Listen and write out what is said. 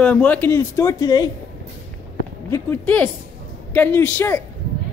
I'm walking in the store today. Look what this. Got a new shirt.